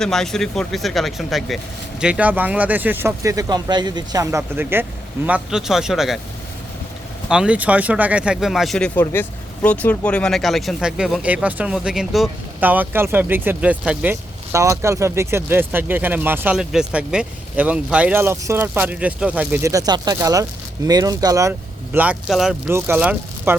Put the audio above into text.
মাইসুরি 4 পিসের কালেকশন থাকবে, যেটা বাংলাদেশের সবচেয়ে কম প্রাইসে দিচ্ছে আমরা আপনাদেরকে মাত্র 600 টাকায়। অনলি 600 টাকায় থাকবে মাইসুরি 4 পিস। প্রচুর পরিমাণে কালেকশন থাকবে এবং এই পাঁচটার মধ্যে কিন্তু তাওয়াক্কাল ফ্যাব্রিক্সের ড্রেস থাকবে, তাওয়াক্কাল ফ্যাব্রিক্সের ড্রেস থাকবে, এখানে মাশালের ড্রেস থাকবে এবং ভাইরাল অপসরার পার্টি ড্রেসটাও থাকবে, যেটা চারটা colour, maroon colour, black colour, blue colour.